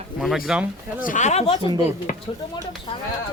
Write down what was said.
মানাগ্রাম। সারা বছর সুন্দর। ছোট মোটো সারা।